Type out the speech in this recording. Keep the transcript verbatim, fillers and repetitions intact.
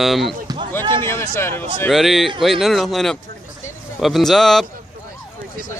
Um, Look in the other side, it'll say. Ready? Wait, no, no, no, line up. Weapons up.